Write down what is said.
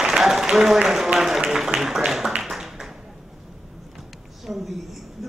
That's clearly a norm that needs to be changed. So the